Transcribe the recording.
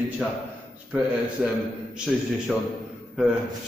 Z PSM 60.